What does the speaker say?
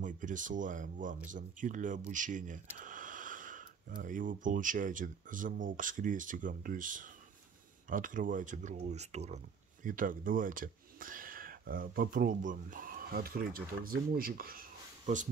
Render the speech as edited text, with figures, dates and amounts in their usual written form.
Мы пересылаем вам замки для обучения, и вы получаете замок с крестиком, то есть открываете другую сторону. Итак, давайте попробуем открыть этот замочек.